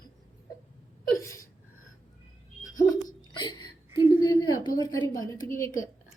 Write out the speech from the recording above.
ತಿಂಡು ಬೇಗ ಅಪ್ಪ ಬರ್ತಾರೆ ಬಾಲ ತೆಗಿಬೇಕು.